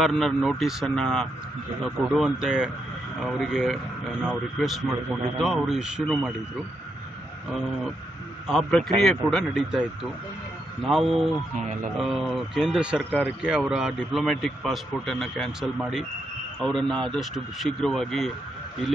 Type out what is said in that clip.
Corner ನೋಟಿಸನ್ನು ಕೊಡುವಂತೆ ಅವರಿಗೆ ನಾವು ರಿಕ್ವೆಸ್ಟ್ ಮಾಡಿಕೊಂಡಿದ್ದು, ಅವರು ಇಶ್ಯೂನು ಮಾಡಿದರು. ಆ ಪ್ರಕ್ರಿಯೆ ಕೂಡ ನಡೀತಾ ಇತ್ತು. ನಾವು ಕೇಂದ್ರ ಸರ್ಕಾರಕ್ಕೆ ಅವರ ಡಿಪ್ಲೊಮ್ಯಾಟಿಕ್ ಪಾಸ್ಪೋರ್ಟನ್ನು ಕ್ಯಾನ್ಸಲ್ ಮಾಡಿ ಅವರನ್ನು ಆದಷ್ಟು ಶೀಘ್ರವಾಗಿ ಇಲ್ಲಿ.